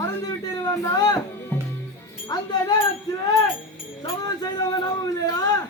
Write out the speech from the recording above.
மறந்து விட்டீர்கள் அண்ணா. அந்த நேரத்தில் சபதம் செய்தவன் ஞாபகம் இல்லையா?